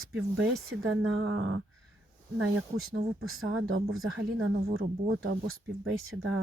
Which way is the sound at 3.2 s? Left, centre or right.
Right.